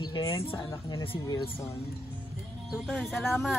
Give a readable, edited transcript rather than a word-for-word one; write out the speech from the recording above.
Sa anak niya na si Wilson. Tutoy, salamat.